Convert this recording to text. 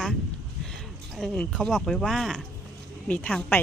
เขาบอกไว้ว่า มีทางไป